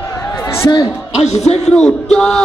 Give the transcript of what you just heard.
Se, až řeknu to!